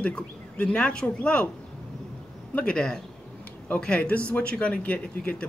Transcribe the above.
The natural glow. Look at that. Okay, this is what you're going to get if you get the